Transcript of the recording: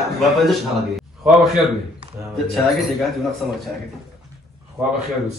با پەنجەش هەڵەگری. خوا بەخێر بێ. چاکە تێکات و نەقسەمە چاکە. خوا بەخێر بێ.